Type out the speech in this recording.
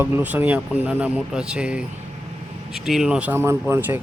લૂસણિયા પણ નાના મોટા છે. સ્ટીલનો સામાન પણ છે.